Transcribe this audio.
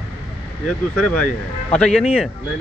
ये दूसरे भाई हैं। अच्छा, ये नहीं है? नहीं।